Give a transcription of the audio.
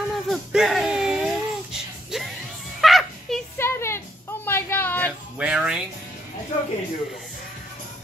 Son of a bitch! He said it! Oh my god! That's swearing. That's okay, Doodle.